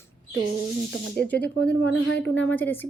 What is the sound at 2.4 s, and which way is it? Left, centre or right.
Speech, centre.